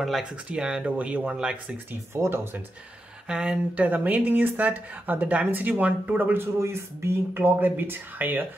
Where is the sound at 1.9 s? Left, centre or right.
Right.